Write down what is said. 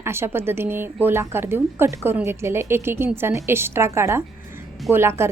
अशा पद्धतीने गोल आकार देऊन कट करून घेतलेलं आहे. एक एक इंचाने एक्स्ट्रा काढा गोल आकार.